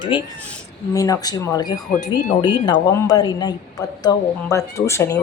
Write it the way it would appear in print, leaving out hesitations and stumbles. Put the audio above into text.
ಮೀನಾಕ್ಷಿ ಮಾಲ್ಗೆ ಹೋದ್ವಿ. ನೋಡಿ, ನವಂಬರಿನ 29 ಶನಿವಾರ.